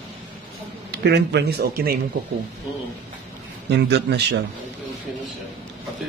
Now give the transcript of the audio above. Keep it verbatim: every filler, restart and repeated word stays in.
Pero in fairness, okay na imong kuko. Oo. Nindot na siya. Okay, okay na siya. Pati.